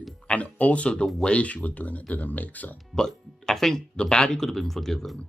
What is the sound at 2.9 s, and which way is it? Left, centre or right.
Speech, centre.